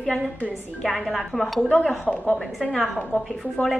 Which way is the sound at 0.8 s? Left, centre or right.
Centre.